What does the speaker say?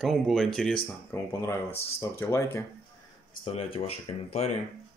Кому было интересно, кому понравилось, ставьте лайки, оставляйте ваши комментарии.